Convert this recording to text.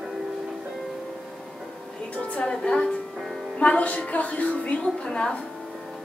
היית רוצה לדעת מה לו שכך החווירו פניו?